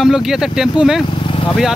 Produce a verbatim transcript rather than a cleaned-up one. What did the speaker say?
हम लोग गए थे टेम्पू में, अभी।